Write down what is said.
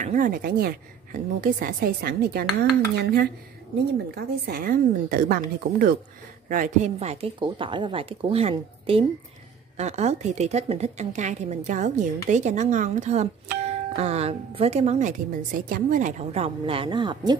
Sẵn rồi nè cả nhà, Hạnh mua cái sả xay sẵn thì cho nó nhanh ha. Nếu như mình có cái sả mình tự bằm thì cũng được. Rồi thêm vài cái củ tỏi và vài cái củ hành tím, ớt thì tùy thích, mình thích ăn cay thì mình cho ớt nhiều một tí cho nó ngon, nó thơm. Với cái món này thì mình sẽ chấm với lại đậu rồng là nó hợp nhất.